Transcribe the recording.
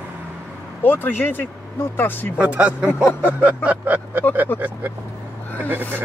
Outra gente não tá assim bom. Não tá assim bom.